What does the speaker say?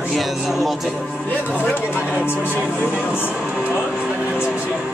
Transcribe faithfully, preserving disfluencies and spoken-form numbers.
In multi.